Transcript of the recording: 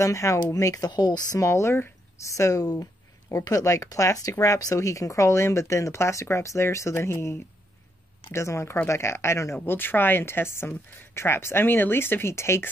Somehow make the hole smaller, so, or put like plastic wrap so he can crawl in, but then the plastic wrap's there so then he doesn't want to crawl back out. I don't know. We'll try and test some traps. I mean, at least if he takes